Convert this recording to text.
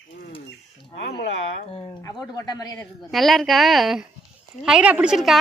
நல்லா இருக்கா? ஹைரா பிடிச்சிருக்கா?